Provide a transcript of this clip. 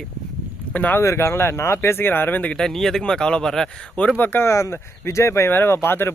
நாகு இருக்காங்களா, நான் பேசிக்கிறேன் அரவிந்த் கிட்ட, நீ எதுக்குமா கவலைப்படுற? ஒரு பக்கம் அந்த விஜய் பையன் வேற பார்த்துட்டு.